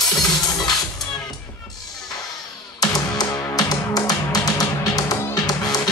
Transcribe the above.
(no speech)